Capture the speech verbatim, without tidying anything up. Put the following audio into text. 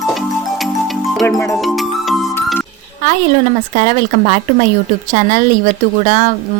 ಒಗ್ಗಟ್ಟು ಮಾಡೋದು. ಹಾಯ್, ಎಲ್ಲೋ ನಮಸ್ಕಾರ, welcome back to my YouTube channel. ಇವತ್ತು ಕೂಡ.